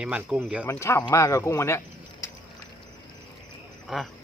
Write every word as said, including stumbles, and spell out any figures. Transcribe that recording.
นี่มันกุ้งเยอะ มันฉ่ำมากอะกุ้งวันเนี้ย อ่ะ